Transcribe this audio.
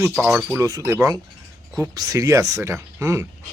Powerful ওষুধ এবং খুব সিরিয়াস এটা।